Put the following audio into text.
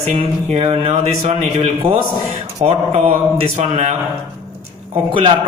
You know this one, it will cause ocular.